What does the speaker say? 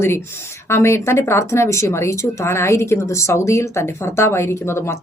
ആമേൻ തന്റെ പ്രാർത്ഥനാ വിഷയം അറിയിച്ചു. താനായിരിക്കുന്നത് സൗദിയിൽ, തന്റെ ഭർത്താവായിരിക്കുന്നത്